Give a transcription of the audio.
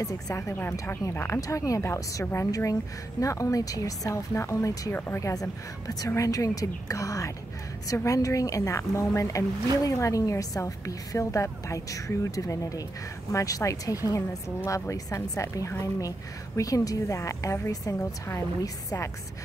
Is exactly what I'm talking about. I'm talking about surrendering not only to yourself, not only to your orgasm, but surrendering to God. Surrendering in that moment and really letting yourself be filled up by true divinity. Much like taking in this lovely sunset behind me, we can do that every single time we sex.